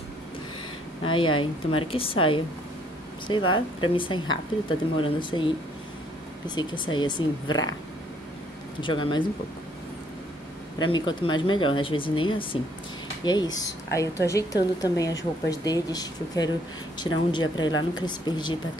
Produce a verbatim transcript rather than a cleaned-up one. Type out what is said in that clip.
Ai, ai, tomara que saia. Sei lá, pra mim sai rápido, tá demorando a sair. Pensei que ia sair assim, vrá. Vou jogar mais um pouco. Pra mim, quanto mais melhor, às vezes nem é assim. E é isso. Aí eu tô ajeitando também as roupas deles, que eu quero tirar um dia pra ir lá no Cresperdi pra